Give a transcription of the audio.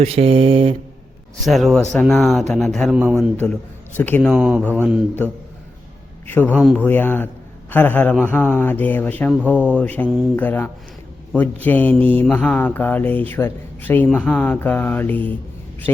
దుషే. సర్వ సనాతన ధర్మవంతులు సుఖినో భవంతు. శుభం భూయాత్. హర హర మహాదేవ శంభో శంకర. ఉజ్జయిని మహాకాళేశ్వర్ శ్రీ మహాకాళి. శ్రీ.